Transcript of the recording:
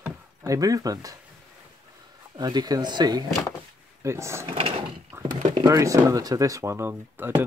A movement. And you can see it's very similar to this one. On I don't